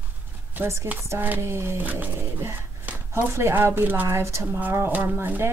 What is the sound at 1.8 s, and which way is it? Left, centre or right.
Speech, right.